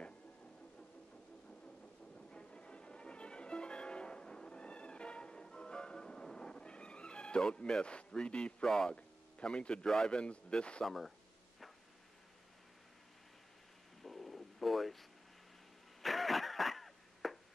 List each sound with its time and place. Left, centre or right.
2.1 s music: left
8.2 s a man's voice: left
8.6 s speech: centre
8.9 s a man's voice: left
10.9 s speech: centre
14.0 s a sound: centre